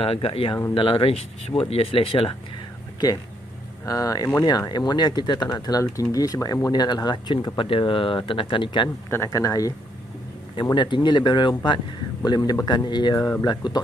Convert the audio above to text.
Agak yang dalam range tersebut dia selesa lah. Okey. Amonia kita tak nak terlalu tinggi sebab amonia adalah racun kepada ternakan ikan, ternakan air. Amonia tinggi lebih dari 4 boleh menyebabkan ia berlaku.